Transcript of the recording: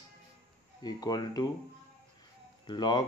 equal to log.